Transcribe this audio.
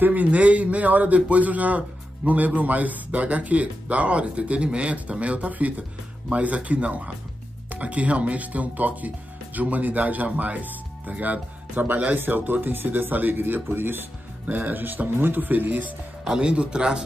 Terminei, meia hora depois eu já não lembro mais da HQ. Da hora, entretenimento também é outra fita. Mas aqui não, rapa. Aqui realmente tem um toque de humanidade a mais, tá ligado? Trabalhar esse autor tem sido essa alegria por isso, né? A gente tá muito feliz. Além do traço